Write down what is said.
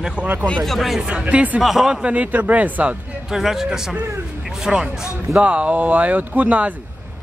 Ti si frontman Eat Your Brains Out. To znači da sam front. Da, ovaj, otkud naziv?